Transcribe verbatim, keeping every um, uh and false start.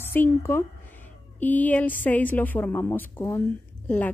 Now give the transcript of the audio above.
cinco y el seis lo formamos con la